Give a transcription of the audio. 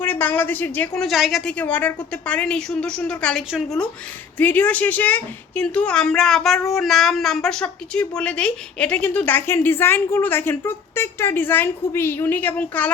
করে বাংলাদেশের যে কোনো জায়গা থেকে অর্ডার করতে পারেন এই সুন্দর সুন্দর কালেকশনগুলো। ভিডিও শেষে কিন্তু আমরা আবারও নাম, নাম্বার সব কিছুই বলে দেই। এটা কিন্তু দেখেন, ডিজাইনগুলো দেখেন, প্রত্যেকটা ডিজাইন খুবই ইউনিক এবং কালার।